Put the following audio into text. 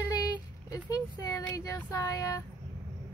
Silly? Is he silly, Josiah?